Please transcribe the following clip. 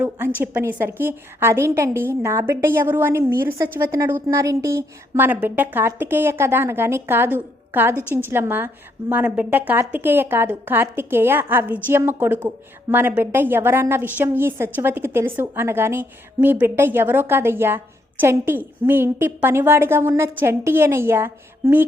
అని చెప్పనేసరికి, అదేంటండి నా బిడ్డ ఎవరు అని మీరు సత్యవతిని అడుగుతున్నారేంటి? మన బిడ్డ కార్తికేయ కదా అనగానే, కాదు కాదు చించులమ్మ, మన బిడ్డ కార్తికేయ కాదు, కార్తికేయ ఆ విజయమ్మ కొడుకు. మన బిడ్డ ఎవరన్న విషయం ఈ సత్యవతికి తెలుసు అనగానే, మీ బిడ్డ ఎవరో కాదయ్యా, చంటి, మీ ఇంటి పనివాడిగా ఉన్న చంటియేనయ్యా. మీ